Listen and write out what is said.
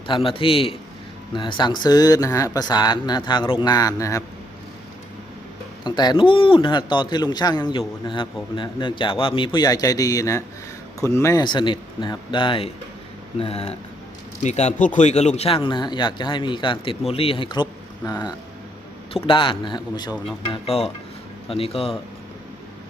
ทำหน้าที่ นะสั่งซื้อนะฮะประสานนะทางโรงงานนะครับ ตั้งแต่นู้นนะฮะตอนที่ลุงช่างยังอยู่นะครับผมนะเนื่องจากว่ามีผู้ใหญ่ใจดีนะ คุณแม่สนิทนะครับได้ นะ มีการพูดคุยกับลุงช่างนะฮะอยากจะให้มีการติดโมลี่ให้ครบนะฮะ ทุกด้านนะฮะคุณผู้ชมเนาะนะก็ตอนนี้ก็